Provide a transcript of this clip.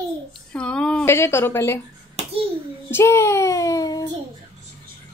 हाँ, जय जय करो पहले। जय।